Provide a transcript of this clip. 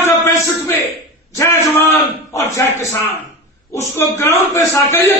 65 में जय जवान और जय किसान, उसको ग्राउंड पे साकरिया।